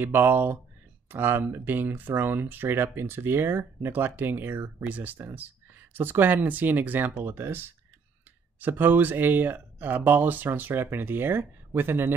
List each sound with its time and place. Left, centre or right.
0.0 s speech: right